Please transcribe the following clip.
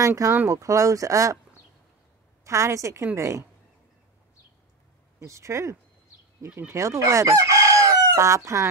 Pinecone will close up tight as it can be. It's true. You can tell the weather by